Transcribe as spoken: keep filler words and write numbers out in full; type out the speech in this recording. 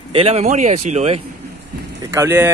Es la memoria de Siloé. El cable.